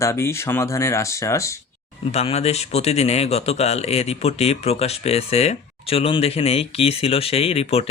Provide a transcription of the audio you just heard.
দাবি সমাধানের আশ্বাস। বাংলাদেশ প্রতিদিনে গতকাল এ রিপোর্টটি প্রকাশ পেয়েছে। চলুন দেখে নেই কী ছিল সেই রিপোর্টে।